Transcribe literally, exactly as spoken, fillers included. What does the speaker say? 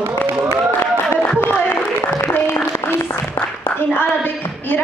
The poem name is in Arabic.